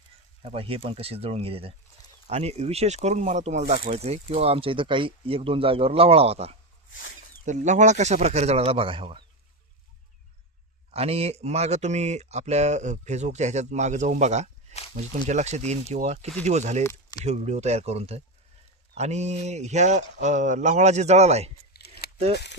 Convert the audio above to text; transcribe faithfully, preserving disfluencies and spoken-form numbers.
ह्या पहा, हे पण कसे जळून गेले तर. आणि विशेष करून मला तुम्हाला दाखवायचं आहे किंवा आमच्या इथं काही एक दोन जागेवर लवाळा होता, तर लवाळा कशा प्रकारे जळाला बघा. ह्या बघा. आणि मागं तुम्ही आपल्या फेसबुकच्या ह्याच्यात मागं जाऊन बघा, म्हणजे तुमच्या लक्षात येईल किंवा किती दिवस झाले हे व्हिडिओ तयार करून तर. आणि ह्या लव्हाळा जे जळाला आहे तर.